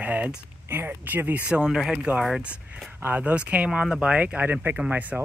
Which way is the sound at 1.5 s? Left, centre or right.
Centre.